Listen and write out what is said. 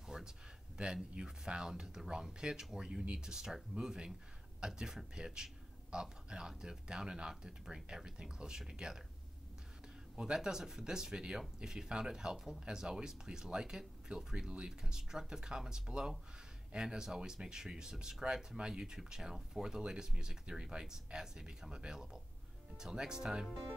Chords, then you found the wrong pitch, or you need to start moving a different pitch up an octave, down an octave to bring everything closer together. Well, that does it for this video. If you found it helpful, as always, please like it. Feel free to leave constructive comments below. And as always, make sure you subscribe to my YouTube channel for the latest music theory bites as they become available. Until next time.